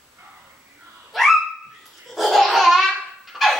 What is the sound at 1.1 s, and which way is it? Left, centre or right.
Dog, centre.